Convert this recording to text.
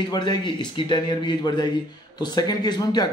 बढ़ जाएगी, इसकी 10 ईयर भी एज बढ़ जाएगी। तो सेकंड केस में हम क्या